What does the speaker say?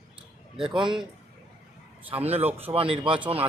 দেখুন, সামনে লোকসভা নির্বাচন।